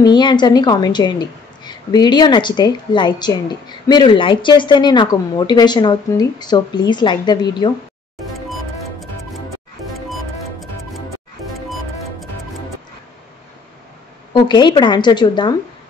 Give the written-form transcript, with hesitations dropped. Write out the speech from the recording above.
మీ ఆన్సర్ని కామెంట్ చేయండి. వీడియో నచ్చితే లైక్ చేయండి. మీరు లైక్ చేస్తేనే నాకు మోటివేషన్ అవుతుంది. So please like the video. Okay, ఇప్పుడు ఆన్సర్ చూద్దాం.